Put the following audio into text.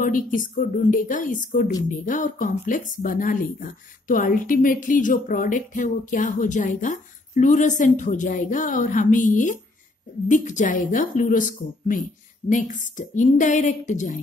किसको ढूंढेगा, इसको ढूंढेगा और कॉम्प्लेक्स बना लेगा। तो अल्टीमेटली जो प्रोडक्ट है वो क्या हो जाएगा, फ्लूरोसेंट हो जाएगा और हमें ये दिख जाएगा फ्लूरोस्कोप में। नेक्स्ट इनडायरेक्ट जाएंगे।